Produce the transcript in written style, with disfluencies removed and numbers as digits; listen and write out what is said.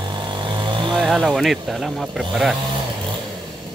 Vamos a dejarla bonita, la vamos a preparar.